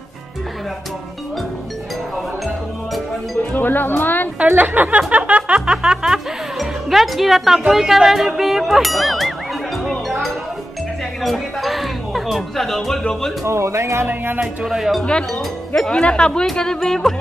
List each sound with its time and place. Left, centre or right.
3.5 s speech: left
4.4 s speech: right
5.8 s speech: centre
11.2 s speech: centre
13.5 s speech: right
14.0 s speech: right
14.4 s speech: centre
15.0 s speech: centre